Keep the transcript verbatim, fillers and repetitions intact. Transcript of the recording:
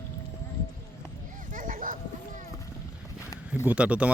গোতা টোতা।